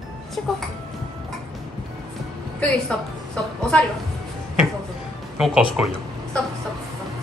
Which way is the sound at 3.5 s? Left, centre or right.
Centre.